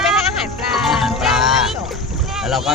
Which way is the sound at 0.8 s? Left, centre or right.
Centre.